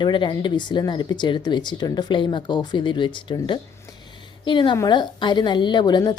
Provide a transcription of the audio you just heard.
ഇവിടെ 2 വിസിലൊന്ന് അടുപ്പിച്ചെടുത്ത് വെച്ചിട്ടുണ്ട്. ഫ്ലെയിമൊക്കെ ഓഫ് ചെയ്തിട്ട് വെച്ചിട്ടുണ്ട്. ഇനി നമ്മൾ അരി നല്ലപോലെ ഒന്ന്